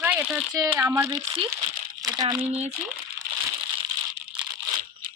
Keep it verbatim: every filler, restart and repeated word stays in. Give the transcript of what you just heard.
এটা হচ্ছে আমার বেডশিট, এটা আমি নিয়েছি।